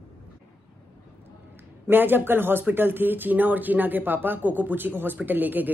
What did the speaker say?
मैं जब कल हॉस्पिटल थी, चीना और चीना के पापा कोको पूची को हॉस्पिटल लेके गए।